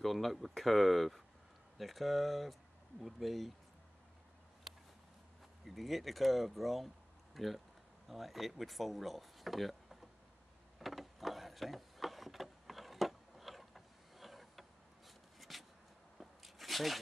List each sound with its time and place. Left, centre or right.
0.0 s speech: centre
5.7 s speech: centre
10.8 s a sound: centre